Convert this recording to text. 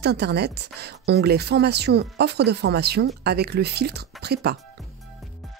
Internet, onglet formation, offre de formation avec le filtre prépa.